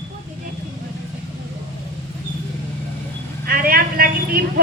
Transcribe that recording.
अरे आपला किती.